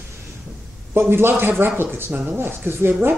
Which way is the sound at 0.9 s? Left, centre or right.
Right.